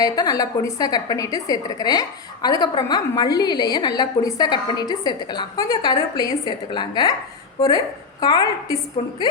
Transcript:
நல்லா பொடிசாக கட் பண்ணிவிட்டு சேர்த்துருக்கிறேன். அதுக்கப்புறமா மல்லி இலையை நல்லா பொடிசாக கட் பண்ணிவிட்டு சேர்த்துக்கலாம். கொஞ்சம் கருவேப்பிலையும் சேர்த்துக்கலாங்க. ஒரு 1/4 டீஸ்பூனுக்கு.